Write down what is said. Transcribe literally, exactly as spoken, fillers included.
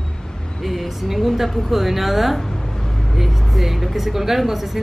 Eh, sin ningún tapujo de nada. Este, los que se colgaron con sesenta.